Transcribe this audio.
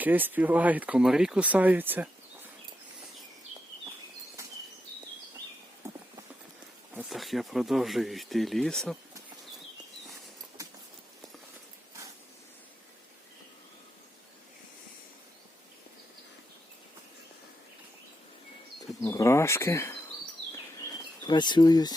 Співають, комарі кусаються. Отак я продовжую йти лісом. Тут мурашки працюють.